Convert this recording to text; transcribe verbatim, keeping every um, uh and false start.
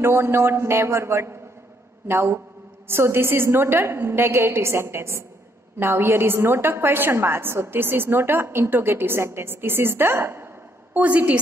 No, not, never word. Now, so this is not a negative sentence. Now here is not a question mark. So this is not a interrogative sentence. This is the positive.